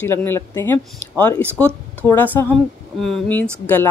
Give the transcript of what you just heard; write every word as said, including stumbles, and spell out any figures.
लगने लगते हैं। और इसको थोड़ा सा हम मीन्स गला।